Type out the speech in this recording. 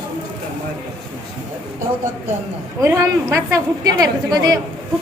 ওইরকম বাচ্চা হুট করে বের করছে, কয় যে খুব।